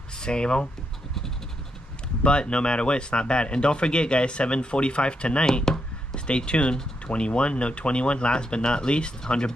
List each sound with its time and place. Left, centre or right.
0.2 s speech: left
2.2 s speech: left